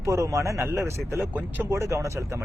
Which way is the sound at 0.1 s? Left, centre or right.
Right.